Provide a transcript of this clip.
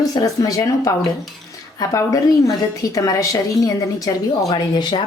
સરસ મજાનો પાવડર. આ પાવડરની મદદથી તમારા શરીરની અંદરની ચરબી ઓગાળી દેશે. આ.